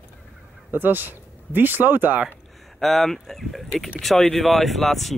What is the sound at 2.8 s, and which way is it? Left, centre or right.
Speech, centre.